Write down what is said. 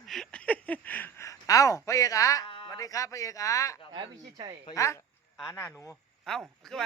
เอาพระเอกอะสวัสดีครับพระเอกอะ อาวิชิตชัย ฮะ อาหน้าหนู เอาคือว่า